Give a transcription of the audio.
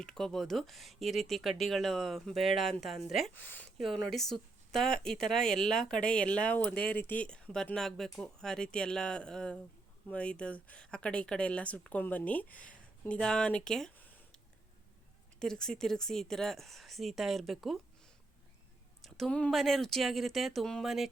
ಇಟ್ಕೋಬೋದು ಈ ರೀತಿ ಕಡ್ಡಿಗಳು ಬೇಡ ಅಂತ ಅಂದರೆ. ಇವಾಗ ನೋಡಿ, ಸುತ್ತ ಈ ಥರ ಎಲ್ಲ ಕಡೆ ಎಲ್ಲ ಒಂದೇ ರೀತಿ ಬರ್ನ್ ಆಗಬೇಕು. ಆ ರೀತಿ ಎಲ್ಲ ಇದು ಆ ಕಡೆ ಈ ಕಡೆ ಎಲ್ಲ ಸುಟ್ಕೊಂಬನ್ನಿ. ನಿಧಾನಕ್ಕೆ ತಿರುಗಿಸಿ ತಿರುಗಿಸಿ ಈ ಥರ ಸೀತಾ ಇರಬೇಕು. ತುಂಬಾ ರುಚಿಯಾಗಿರುತ್ತೆ, ತುಂಬಾ.